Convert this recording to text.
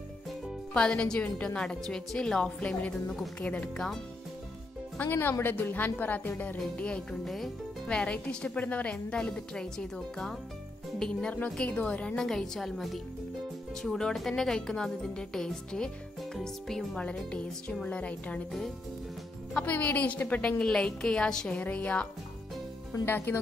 15 minute ഒന്ന് അടച്ചു വെച്ച് ലോ ഫ്ലെയിമിൽ ഇതൊന്ന് കുക്ക് ചെയ്തെടുക്കാം. അങ്ങനെ നമ്മുടെ ദുൽഹാൻ പറാത്ത ഇവിടെ റെഡി ആയിട്ടുണ്ട്. വെറൈറ്റി ഇഷ്ടപ്പെടുന്നവർ എന്തായാലും ഇത് ട്രൈ ചെയ്ത് നോക്കാം. ഡിന്നറിനൊക്കെ ഇത് ഒരെണ്ണം കഴിച്ചാൽ മതി. ചൂടോടെ തന്നെ കഴിക്കുന്നതാണ് ഇതിന്റെ ടേസ്റ്റ്. ക്രിസ്പിയും വളരെ ടേസ്റ്റിയുമുള്ള ഒരു ഐറ്റാണിത്. അപ്പോൾ ഈ വീഡിയോ ഇഷ്ടപ്പെട്ടെങ്കിൽ ലൈക്ക് ചെയ്യുക, ഷെയർ ചെയ്യുക, ഉണ്ടാക്കി.